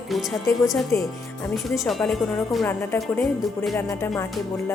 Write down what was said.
গোছাতে গোছাতে আমি শুধু সকালে কোনো রকম রান্নাটা করে দুপুরে রান্নাটা মাকে বললাম।